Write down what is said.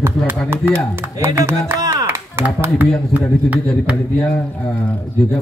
Ketua panitia dan juga Bapak Ibu yang sudah ditunjuk jadi panitia juga.